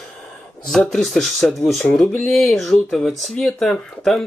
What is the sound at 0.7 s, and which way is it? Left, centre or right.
Speech, centre.